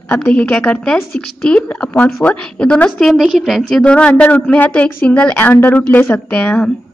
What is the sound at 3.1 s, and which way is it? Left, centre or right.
Speech, centre.